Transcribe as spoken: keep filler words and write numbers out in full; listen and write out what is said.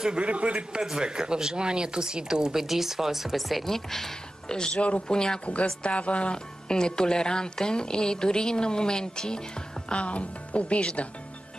Сме били преди пет века. В желанието си да убеди своя събеседник, Жоро понякога става нетолерантен и дори на моменти а, обижда.